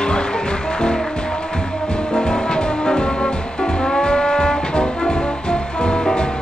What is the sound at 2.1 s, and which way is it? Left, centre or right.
Music, left.